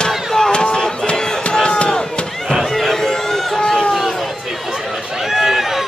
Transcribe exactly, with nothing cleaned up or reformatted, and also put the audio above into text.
Penn State playing aggressive as ever. They really want to take this initiative here.